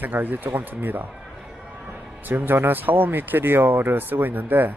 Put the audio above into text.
생각이 조금 듭니다. 지금 저는 샤오미 캐리어를 쓰고 있는데.